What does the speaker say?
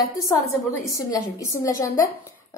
Sadəcə burada isimləşib. İsimləşəndə.